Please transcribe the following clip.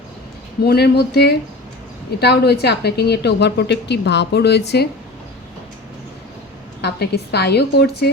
মনের মধ্যে এটাও রয়েছে, আপনাকে নিয়ে একটা ওভার প্রোটেক্টিভ ভাবও রয়েছে, আপনাকে স্পাইও করছে।